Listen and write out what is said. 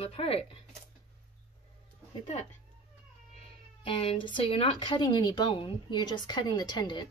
Apart like that. And so you're not cutting any bone, you're just cutting the tendon.